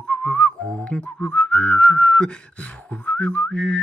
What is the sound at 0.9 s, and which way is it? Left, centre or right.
Whistling, left.